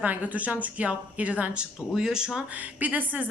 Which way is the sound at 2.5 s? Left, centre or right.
Right.